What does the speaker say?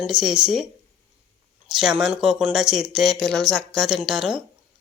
చేసి శ్రమ అనుకోకుండా చేస్తే పిల్లలు చక్కగా తింటారు.